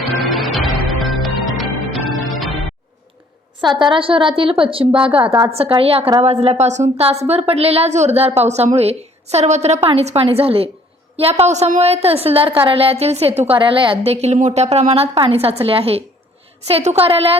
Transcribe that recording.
सातारा शहरातील पश्चिम भागात आज सकाळी 11 वाजल्यापासून तासभर पडलेल्या जोरदार पावसामुळे सर्वत्र पाणीच पाणी झाले. या पावसामुळे तहसीलदार कार्यालयातील सेतू कार्यालयात देखील मोठ्या प्रमाणात पाणी साचले आहे. सेतू कार्यालयात.